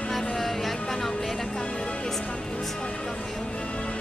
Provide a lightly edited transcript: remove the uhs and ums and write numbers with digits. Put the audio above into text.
Maar ja, ik ben al blij dat ik aan het Europees kampioenschap kan deelnemen.